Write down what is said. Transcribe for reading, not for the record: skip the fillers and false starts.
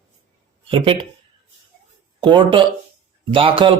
Repeat, court दाखल.